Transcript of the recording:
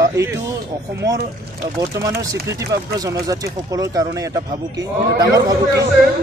এইটো অসমৰ বৰ্তমানৰ স্বীকৃতিপ্ৰাপ্ত জনজাতিসকলৰ কাৰণে এটা ভাবুকি, এটা ডাঙৰ ভাবুকি।